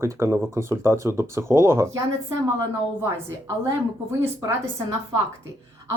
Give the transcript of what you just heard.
На консультацію до психолога? Я не це мала на увазі, але ми повинні спиратися на факти. А